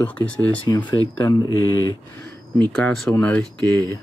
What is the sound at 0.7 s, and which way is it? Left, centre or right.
Speech, left.